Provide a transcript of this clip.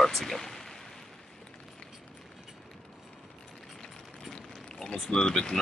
Starts again. Almost a little bit.